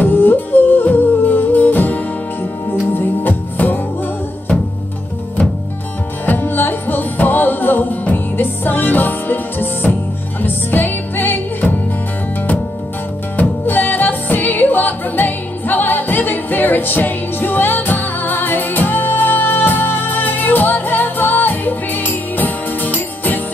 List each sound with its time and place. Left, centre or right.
0.0 s music: left
6.2 s music: left
13.4 s music: left